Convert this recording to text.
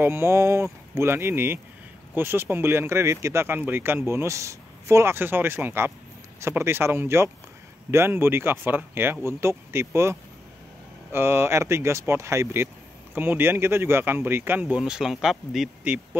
Promo bulan ini khusus pembelian kredit kita akan berikan bonus full aksesoris lengkap seperti sarung jok dan body cover ya untuk tipe Ertiga Sport Hybrid. Kemudian kita juga akan berikan bonus lengkap di tipe